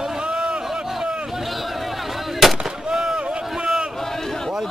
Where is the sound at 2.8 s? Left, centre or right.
Centre.